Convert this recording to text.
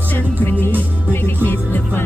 ฉันคนนี้ไม่เคยคิดและฝัน